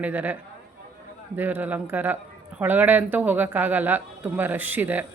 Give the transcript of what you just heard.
ಇದ್ದಾರೆ ದೇವರ ಅಲಂಕಾರ. ಒಳಗಡೆ ಅಂತೂ ಹೋಗೋಕ್ಕಾಗಲ್ಲ, ತುಂಬ ರಶ್ ಇದೆ.